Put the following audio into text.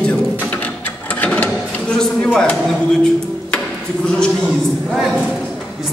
Дітям. Я дуже сумніваюся, що вони будуть ці кружочки їсти, правильно?